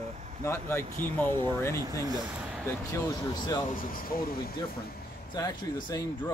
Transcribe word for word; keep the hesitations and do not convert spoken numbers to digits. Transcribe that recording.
Not like chemo or anything that, that kills your cells. It's totally different. It's actually the same drug.